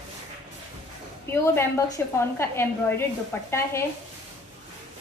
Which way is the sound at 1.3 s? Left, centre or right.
Centre.